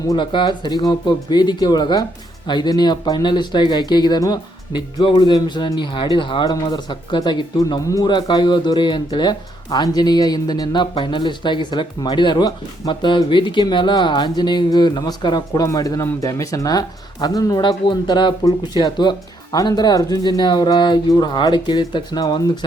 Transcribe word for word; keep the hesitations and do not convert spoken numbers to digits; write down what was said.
ಮೂಲಕ ಸರಿಗಮಪ ವೇದಿಕೆ ಒಳಗೆ ಐದನೆಯ ಫೈನಲಿಸ್ಟ್ ಆಗಿ ಆಯ್ಕೆಯಾಗಿದ್ದಾನು. ನಿಜವಾಗ್ಲೂ ದ್ಯಾಮೇಶನ, ನೀ ಹಾಡಿದ ಹಾಡು ಮಾತ್ರ ಸಖತ್ತಾಗಿತ್ತು. ನಮ್ಮೂರ ಕಾಯುವ ದೊರೆ ಅಂತೇಳಿ ಆಂಜನೇಯ ಇಂದ ನಿನ್ನ ಫೈನಲಿಸ್ಟ್ ಆಗಿ ಸೆಲೆಕ್ಟ್ ಮಾಡಿದಾರು. ಮತ್ತು ವೇದಿಕೆ ಮೇಲೆ ಆಂಜನೇಯಗೆ ನಮಸ್ಕಾರ ಕೂಡ ಮಾಡಿದ ನಮ್ಮ ದ್ಯಾಮೇಶನ್ನ. ಅದನ್ನು ನೋಡೋಕ್ಕೂ ಒಂಥರ ಫುಲ್ ಖುಷಿ ಆಯ್ತು. ಆನಂತರ ಅರ್ಜುನ್ ಜನ್ಯ ಅವರ ಇವ್ರ ಹಾಡು ಕೇಳಿದ ತಕ್ಷಣ ಒಂದು ಕ್ಷಣ.